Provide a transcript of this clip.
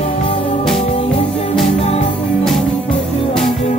Away into the night, and then you put your arms around.